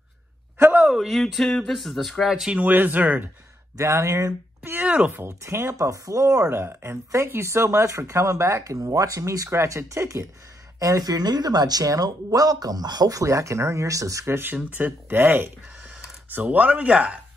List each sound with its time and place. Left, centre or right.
0.6 s a sound: right
0.9 s speech: centre
2.5 s speech: right
3.7 s speech: right
4.8 s speech: right
5.4 s speech: right
5.8 s speech: right
9.5 s speech: right
10.8 s speech: right
14.2 s speech: right